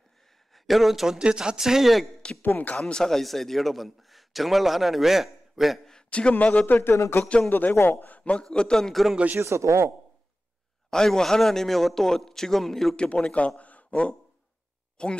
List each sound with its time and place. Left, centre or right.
0.7 s a man's voice: centre
1.1 s speech: centre
2.4 s speech: left
2.8 s a man's voice: centre
5.9 s a sound: centre
6.4 s speech: left
7.4 s speech: left
7.7 s a man's voice: left
8.2 s a man's voice: left
9.4 s speech: right
10.9 s a man's voice: centre
12.9 s speech: centre
13.6 s a sound: left
15.0 s speech: centre